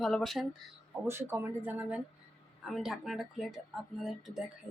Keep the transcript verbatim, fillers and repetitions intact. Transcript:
ভালোবাসেন অবশ্যই কমেন্টে জানাবেন। আমি ঢাকনাটা খুলে আপনাদের একটু দেখাই।